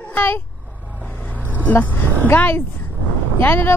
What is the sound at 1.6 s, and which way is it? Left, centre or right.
Speech, left.